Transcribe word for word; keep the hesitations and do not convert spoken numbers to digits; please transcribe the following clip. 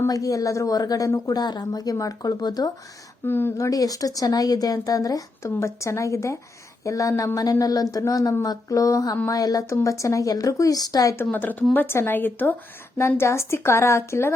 ಆರಾಮಾಗಿ ಎಲ್ಲಾದರೂ ಹೊರಗಡೆನೂ ಕೂಡ ಆರಾಮಾಗಿ ಮಾಡ್ಕೊಳ್ಬೋದು. ನೋಡಿ ಎಷ್ಟು ಚೆನ್ನಾಗಿದೆ ಅಂತ ಅಂದರೆ ತುಂಬ ಚೆನ್ನಾಗಿದೆ. ಎಲ್ಲ ನಮ್ಮ ಮನೆಯಲ್ಲಂತೂ ನಮ್ಮ ಮಕ್ಕಳು, ಅಮ್ಮ ಎಲ್ಲ ತುಂಬ ಚೆನ್ನಾಗಿ, ಎಲ್ರಿಗೂ ಇಷ್ಟ ಆಯಿತು ಮಾತ್ರ, ತುಂಬ ಚೆನ್ನಾಗಿತ್ತು. ನಾನು ಜಾಸ್ತಿ ಖಾರ ಹಾಕಿಲ್ಲ.